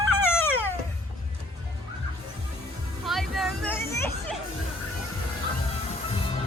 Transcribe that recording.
Hay ben böyle.